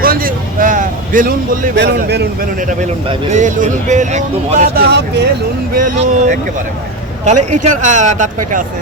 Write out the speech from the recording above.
Balloon বললে balloon balloon balloon, এটা balloon ভাই, বেলুন বেলুন দাদা, বেলুন বেলুন একেবারে ভাই। তাহলে এটার দাঁত কয়টা আছে?